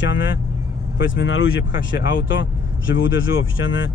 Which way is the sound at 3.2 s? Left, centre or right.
Left.